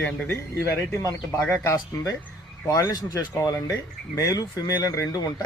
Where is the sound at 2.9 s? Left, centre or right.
Left.